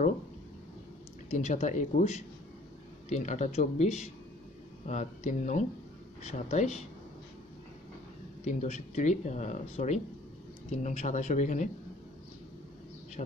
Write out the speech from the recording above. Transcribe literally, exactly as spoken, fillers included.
তিন সাতা একুশ, তিন আটা চব্বিশ, আর তিন নং সাতাইশ, তিন দশে ত্রিশ, সরি তিন নং সাতাইশ হবে এখানে।